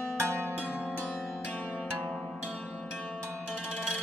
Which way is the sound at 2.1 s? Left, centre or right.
Centre.